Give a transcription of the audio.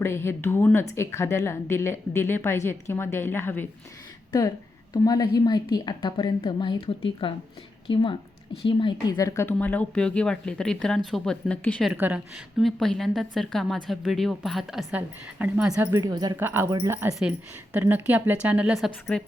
हे धुवूनच एखाद्याला दिले दिले पाहिजेत किंवा द्यायला हवे. तर तुम्हाला ही माहिती आत्तापर्यंत माहीत होती का? किंवा ही माहिती जर का तुम्हाला उपयोगी वाटली तर इतरांसोबत नक्की शेअर करा. तुम्ही पहिल्यांदाच जर का माझा व्हिडिओ पाहत असाल आणि माझा व्हिडिओ जर का आवडला असेल तर नक्की आपल्या चॅनलला सबस्क्राईब.